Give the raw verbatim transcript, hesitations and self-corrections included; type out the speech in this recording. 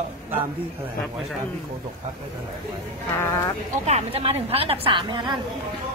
ตามที่แถลงไว้ตามที่โฆษกพรรคได้แถลงไว้ ครับ โอกาสมันจะมาถึงพรรคอันดับสามไหมคะท่าน?